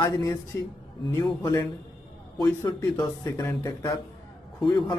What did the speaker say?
আজ নিয়ে এসেছি new Holland 6510 second hand tractor. খুবই ভালো।